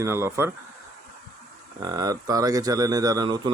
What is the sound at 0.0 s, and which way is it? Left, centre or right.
Speech, centre.